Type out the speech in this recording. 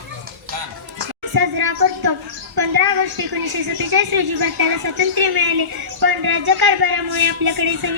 साजरा करतो. 15 ऑगस्ट 1947 रोजी भारताला स्वातंत्र्य मिळाले, पण राज्यकारभारामुळे आपल्याकडे.